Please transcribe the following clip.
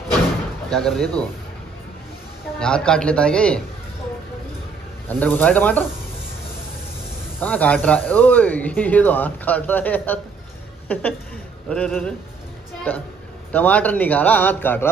क्या कर रही है तू? हाथ काट लेता है क्या ये? अंदर घुसा है टमाटर? कहाँ काट रहा है? ओए ये तो हाथ काट रहा है यार। अरे अरे अरे, टमाटर नहीं खा रहा, हाथ काट रहा।